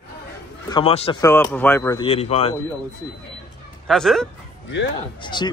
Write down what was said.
How much to fill up a Viper at the 85? Oh yeah, let's see. That's it? Yeah. It's cheap.